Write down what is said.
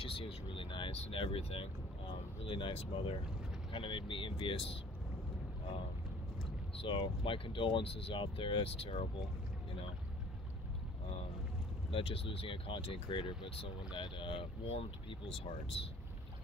She seems really nice and everything. Really nice mother. Kind of made me envious. So my condolences out there. That's terrible, you know. Not just losing a content creator, but someone that warmed people's hearts.